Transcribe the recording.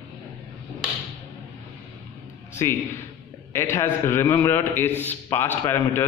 See, it has remembered its past parameters.